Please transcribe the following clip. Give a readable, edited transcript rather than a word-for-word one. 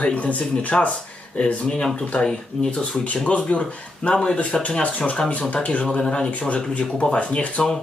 Intensywny czas, zmieniam tutaj nieco swój księgozbiór. No a moje doświadczenia z książkami są takie, że no generalnie książek ludzie kupować nie chcą.